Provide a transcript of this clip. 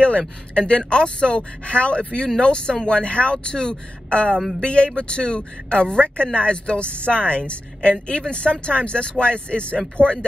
And then also how, if you know someone, how to be able to recognize those signs. And even sometimes that's why it's important.